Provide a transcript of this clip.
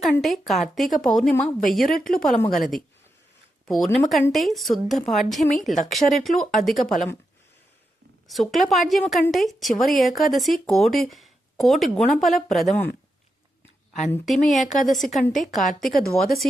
కంటే కార్తీక పౌర్ణిమ 1000 రెట్లు ఫలము గలది. పూర్ణిమ కంటే శుద్ధ పాడ్యమి 1,00,000 రెట్లు అధిక ఫలం. శుక్లపాడ్యమి కంటే చివరి ఏకాదశి కోటి కోటి గుణఫల ప్రథమం. అంతిమ ఏకాదశి కంటే కార్తీక ద్వాదశి.